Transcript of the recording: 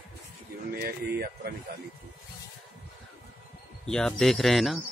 जिन्होंने ये यात्रा निकाली थी। ये आप देख रहे हैं ना।